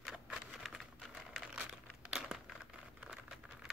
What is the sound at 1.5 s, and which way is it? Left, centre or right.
Crumpling, centre.